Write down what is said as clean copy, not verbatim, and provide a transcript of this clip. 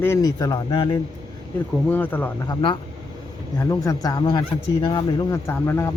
เลนนี่ตลอดนะเลนขวามือเราตลอดนะครับเนาะ เนี่ยลงชั้น3แล้วกันชั้น4นะครับนี่ลงชั้น3แล้วนะครับ